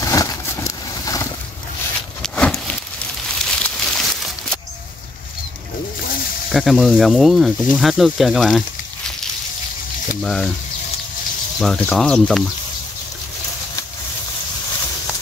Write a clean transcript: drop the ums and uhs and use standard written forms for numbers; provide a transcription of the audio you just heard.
Các cái mương rau muống cũng hết nước trơn các bạn ơi. Trên bờ thì có tùm.